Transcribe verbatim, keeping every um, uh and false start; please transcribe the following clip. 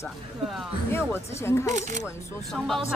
对啊，因为我之前看新闻说双胞胎。